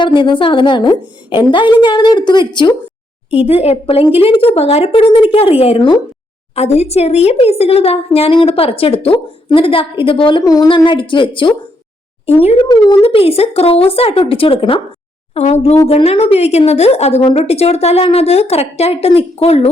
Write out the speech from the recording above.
കിടന്നിരുന്ന സാധനമാണ്. എന്തായാലും ഞാനത് എടുത്തു വെച്ചു. ഇത് എപ്പോഴെങ്കിലും എനിക്ക് ഉപകാരപ്പെടുമെന്ന് എനിക്കറിയായിരുന്നു. അത് ചെറിയ പീസുകൾ ഇതാ ഞാനിങ്ങോട്ട് പറിച്ചെടുത്തു. എന്നിട്ട് ഇതാ ഇതുപോലെ മൂന്നെണ്ണം അടുക്കി വെച്ചു. ഇനി ഒരു 3 പീസ് ക്രോസ് ആയിട്ട് ഒട്ടിച്ചു കൊടുക്കണം. ഗ്ലൂ ഗണ്ണാണ് ഉപയോഗിക്കുന്നത്. അതുകൊണ്ട് ഒട്ടിച്ചു കൊടുത്താലാണ് അത് കറക്റ്റായിട്ട് നിൽക്കുള്ളൂ.